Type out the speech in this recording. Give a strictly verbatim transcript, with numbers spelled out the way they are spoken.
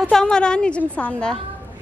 Zaten var anneciğim sende.